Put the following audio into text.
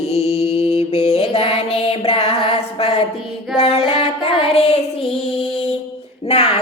ಬೇಗನೆ ಬೃಹಸ್ಪತಿಗಳ ಕರೆಸಿ.